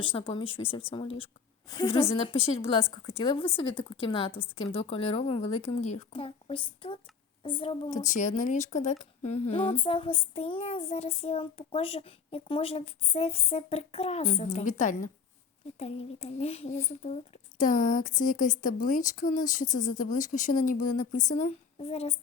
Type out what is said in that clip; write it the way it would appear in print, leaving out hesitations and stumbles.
Точно поміщуся в цьому ліжку. Друзі, напишіть, будь ласка, хотіли б ви собі таку кімнату з таким двокольоровим великим ліжком? Так, ось тут зробимо. Тут ще одне ліжко, так? Угу. Ну, це гостиня. Зараз я вам покажу, як можна це все прикрасити. Вітальня. Вітальня, вітальня, я забула просто. Так, це якась табличка у нас. Що це за табличка? Що на ній буде написано? Зараз.